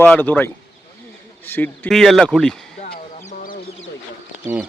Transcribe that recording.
துறை சிட்டி எல்லாம் குழி.